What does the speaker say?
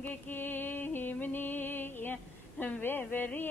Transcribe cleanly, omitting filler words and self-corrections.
Kî minî vê beriyê.